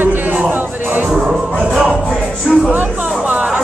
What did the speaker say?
Jazz over there. Cocoa water.